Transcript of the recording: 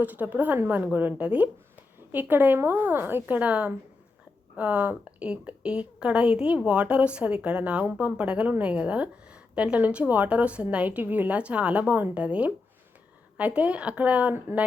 వచ్చేటప్పుడు హనుమాన్ గుడి ఉంటుంది. ఇక్కడేమో ఇక్కడ ఇది వాటర్ వస్తుంది. ఇక్కడ నాగుపాము పడగలు ఉన్నాయి కదా, దాంట్లో నుంచి వాటర్ వస్తుంది. నైట్ వ్యూలా చాలా బాగుంటుంది. అయితే అక్కడ.